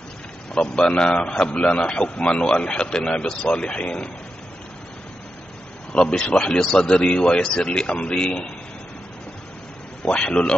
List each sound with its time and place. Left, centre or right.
0.6 s a man's voice: centre
1.3 s a man's voice: centre
5.9 s speech: centre
6.2 s a man's voice: left
10.0 s a man's voice: left